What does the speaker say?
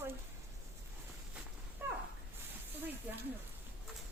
Ой. Так, витягну.